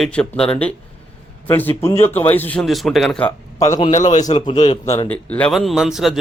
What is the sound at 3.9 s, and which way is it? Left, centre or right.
Speech, left.